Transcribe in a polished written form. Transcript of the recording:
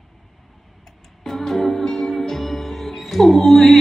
Thôi.